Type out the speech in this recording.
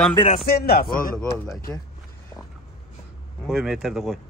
Berasiz endi. Bo'ldi, bo'ldi aka. Qo'y, metrni qo'y.